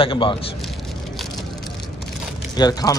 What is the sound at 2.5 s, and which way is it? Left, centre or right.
Speech, centre.